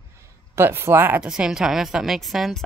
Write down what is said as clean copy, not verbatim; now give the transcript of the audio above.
but flat at the same time, if that makes sense.